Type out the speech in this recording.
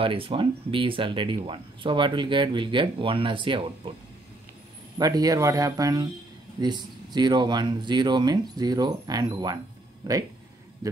Is 1, B is already 1. So what we'll get? We'll get 1 as the output. But here what happened? This 0 1 0 means 0 and 1, right? The